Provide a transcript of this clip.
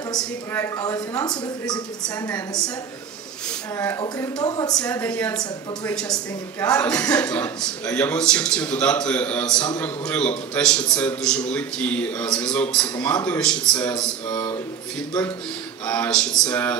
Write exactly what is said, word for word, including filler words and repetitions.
Про свій проект, але фінансових ризиків це не несе. Е, Окрім того, це дає, це по твоїй частині, піар. Так. Я би ще хотів додати, е, Сандра говорила про те, що це дуже великий е, зв'язок з громадою, що це е, фідбек, а, що це.